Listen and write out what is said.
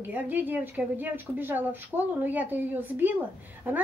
А где девочка? Я говорю, девочка убежала в школу, но я-то ее сбила. Она